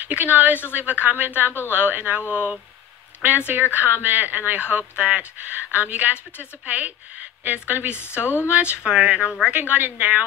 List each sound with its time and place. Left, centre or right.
0.0 s a woman's voice: right
9.5 s speech: right